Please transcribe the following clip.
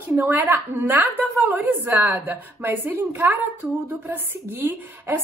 Que não era nada valorizada, mas ele encara tudo para seguir.